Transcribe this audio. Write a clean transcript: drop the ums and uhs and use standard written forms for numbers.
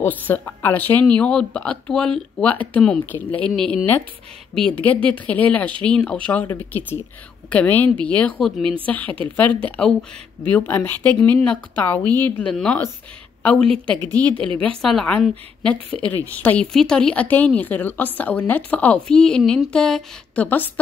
قص علشان يقعد بأطول وقت ممكن، لأن النتف بيتجدد خلال 20 أو شهر بالكتير، وكمان بياخد من صحة الفرد أو بيبقى محتاج منك تعويض للنقص أو للتجديد اللي بيحصل عن نتف الريش. طيب في طريقة تاني غير القص أو النتف؟ في ان انت تبسط.